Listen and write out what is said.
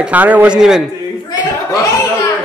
Connor wasn't even.